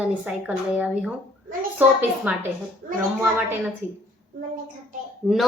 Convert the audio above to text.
Cycle લઈ આવી હું સો પીસ માટે, રમવા માટે નથી. મને ખપે. નો.